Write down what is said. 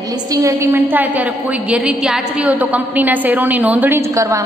Listing agreement થાય ત્યારે કોઈ ગેરરીતિ આચરી હોય તો કંપનીના શેરોની નોંધણી જ કરવામાં.